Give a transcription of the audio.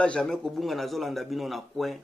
Jamais kobunga, nazolanda bino na coin.